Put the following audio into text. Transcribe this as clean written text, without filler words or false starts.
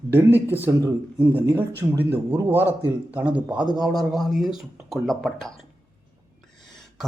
டெல்லிக்கு சென்று இந்த நிகழ்ச்சி முடிந்த ஒரு வாரத்தில் தனது பாதுகாவலர்களாலேயே சுட்டுக் கொல்லப்பட்டார்.